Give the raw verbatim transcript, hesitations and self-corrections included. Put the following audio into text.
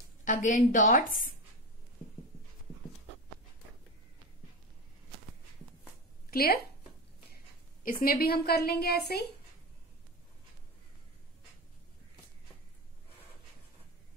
Again dots. Clear? इसमें भी हम कर लेंगे ऐसे ही।